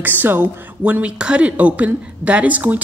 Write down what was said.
So when we cut it open, that is going to